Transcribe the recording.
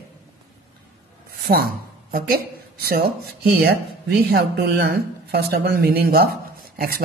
Form. Okay, so here we have to learn first of all meaning of x.